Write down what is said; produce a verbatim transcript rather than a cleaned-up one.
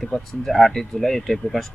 পাচ্ছেন যে আটই জুলাই এটা প্রকাশ।